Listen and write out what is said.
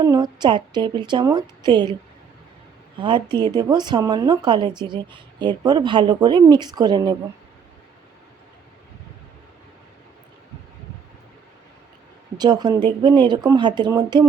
জন্য 4 টেবিল চামচ তেল আর দিয়ে দেব সামান্য কালো জিরে। এরপর ভালো করে মিক্স করে নেব। যখন দেখবেন এরকম হাতের মধ্যে।